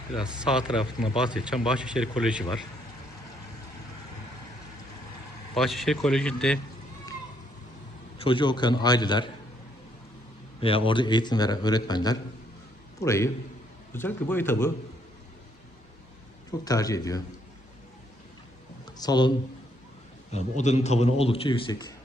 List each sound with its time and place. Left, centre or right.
0.1 s speech: centre
5.5 s speech: centre
8.2 s a man's voice: centre
10.6 s a man's voice: centre
16.6 s a man's voice: centre
18.9 s speech: centre
20.3 s a man's voice: left